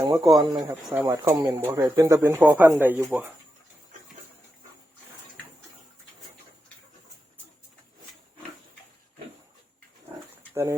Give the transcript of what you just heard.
มาก่อนนะครับ สามารถคอมเมนต์บอกได้เป็นแต่เป็นพ่อพันธุ์ได้อยู่บ่ แต่